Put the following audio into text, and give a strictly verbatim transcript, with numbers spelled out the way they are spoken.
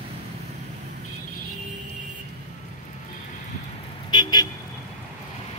(no speech)